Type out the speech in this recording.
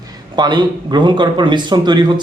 পানি গ্রহণ করার পর মিশ্রণ তৈরি হচ্ছে।